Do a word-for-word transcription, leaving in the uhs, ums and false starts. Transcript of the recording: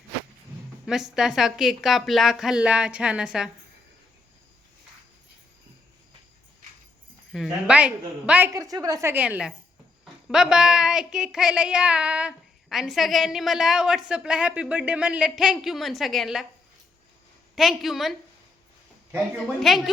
मस्त असा केक कापला, खाल्ला छान असा. बाय बाय कर शुभ्रा सगळ्यांना. Bye bye. Cake खायला या. आणि सगळ्यांनी मला व्हॉट्सअपला हॅपी बर्थडे म्हणले, thank you म्हण सगळ्यांना. Thank you म्हण. Thank you. Thank you.